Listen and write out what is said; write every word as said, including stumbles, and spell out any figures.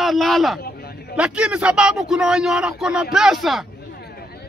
Lala, lakini sababu kuna wenye wako na pesa.